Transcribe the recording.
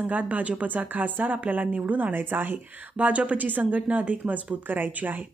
भाजपचा खासदार आपल्याला निवडून आणायचा आहे. भाजपची संघटना अधिक मजबूत करायची आहे.